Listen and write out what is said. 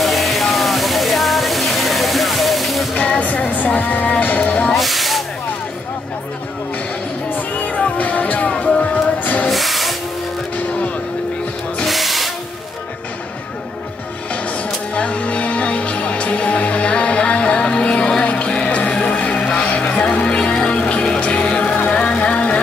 You can see the world you brought to life. So love me like you do, la la, love me like you do, love me like you do, la la.